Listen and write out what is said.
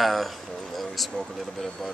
We spoke a little bit about.